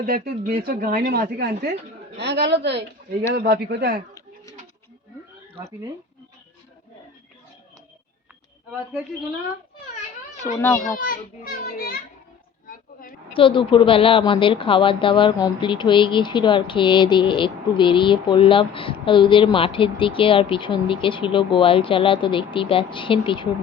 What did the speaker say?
দেখ তো মেসো গায়নে মাসিকে আনতে। হ্যাঁ গেল তো। এই গেল। বাপি কোথায়? বাপি নেই। ভাত খেয়েছিস সোনা? সোনা ভাত। তো দুপুরবেলা আমাদের খাবার দাবার কমপ্লিট হয়ে গিয়েছিলো, আর খেয়ে দিয়ে একটু বেরিয়ে পড়লাম ওদের মাঠের দিকে। আর পিছন দিকে ছিল গোয়াল চালা, তো দেখতেই পাচ্ছেন পিছন।